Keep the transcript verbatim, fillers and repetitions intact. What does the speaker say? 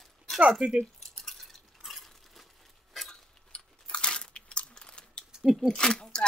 Sorry, P J. Okay.